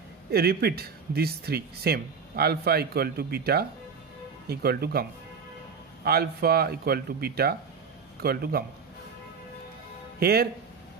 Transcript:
Repeat these three same, alpha equal to beta equal to gamma, alpha equal to beta equal to gamma. Here.